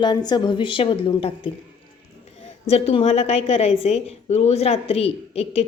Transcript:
मुलांचं भविष्य बदलून टाकतील. जर तुम्हाला काय करायचे, रोज रात्री.